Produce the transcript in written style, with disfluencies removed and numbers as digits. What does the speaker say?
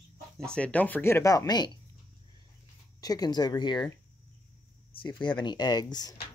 They said, don't forget about me. Chickens over here. See if we have any eggs.